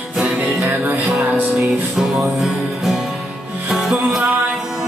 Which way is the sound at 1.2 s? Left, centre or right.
Right.